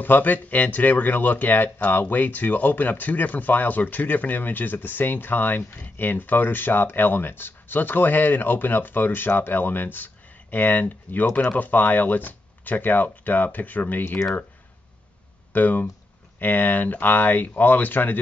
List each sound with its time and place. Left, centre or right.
0.0 s speech: left
15.5 s speech: left